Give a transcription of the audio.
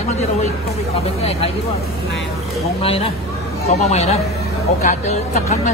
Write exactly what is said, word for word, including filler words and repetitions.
มันที่เราต้องไปกลับไปแก้ไขคิดว่า ใน วงในนะซ้อมมาใหม่นะโอกาสเจอสักครั้งไหม